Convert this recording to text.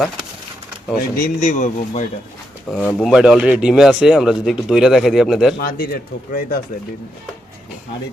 ডিম দিব বোম্বাইটা। বোম্বাইটা অলরেডি ডিমে আছে, আমরা যদি একটু দইরা দেখাই দিই আপনাদের। মাদিরে ঠোকরাইতাছে ডিম।